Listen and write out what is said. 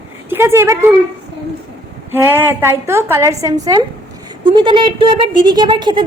ঠিক আছে, এবার তুমি, হ্যাঁ তাই তো, colour same same. তুমি তাহলে একটু এবার দিদিকে এবার খেতে।